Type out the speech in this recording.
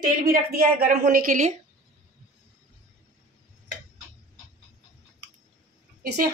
तेल भी रख दिया है गर्म होने के लिए। इसे